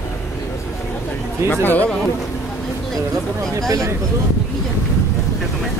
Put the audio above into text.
Sí, se agarró por una pena.